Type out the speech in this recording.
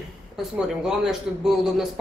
Посмотрим. Главное, чтобы было удобно спать.